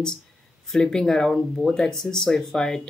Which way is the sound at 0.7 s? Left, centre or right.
Centre.